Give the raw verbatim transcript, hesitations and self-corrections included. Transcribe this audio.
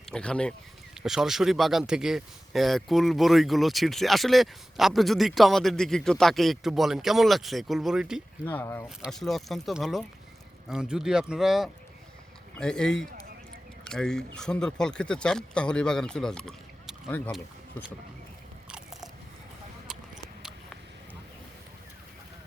এখানে সরাসরি বাগান থেকে আহ, কুল বড়ইগুলো ছিঁড়ছে। আসলে আপনি যদি একটু আমাদের দিকে একটু তাকে একটু বলেন, কেমন লাগছে কুল বড়ইটি? না, আসলে অত্যন্ত ভালো। আহ, যদি আপনারা এ- এই এই সুন্দর ফল খেতে চান তাহলে এই বাগানে চলে আসবেন, অনেক ভালো, সুস্বাদু।